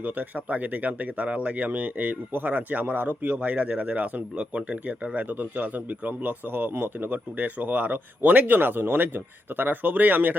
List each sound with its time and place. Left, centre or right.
0.0 s speech: right